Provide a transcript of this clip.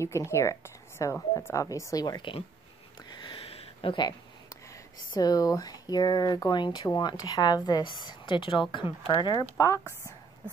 You can hear it, so that's obviously working. Okay, so you're going to want to have this digital converter box.